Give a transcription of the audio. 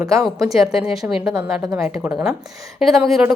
കൊടുക്കാം. ഉപ്പും ചേർത്തതിന് ശേഷം വീണ്ടും നന്നായിട്ടൊന്ന് വഴറ്റി കൊടുക്കണം. എന്നിട്ട് നമുക്ക് ഇതിലോട്ട്